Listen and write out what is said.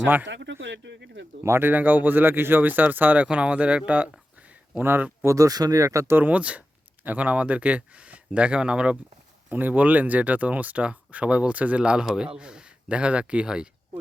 মাটিরাঙ্গা উপজেলা কৃষি officer sir এখন আমাদের একটা ওনার প্রদর্শনীর একটা তরমুজ এখন আমাদেরকে দেখাবেন। উনি বললেন যে এটা তরমুজটা সবাই বলছে যে লাল হবে, দেখা যাক কি হয়।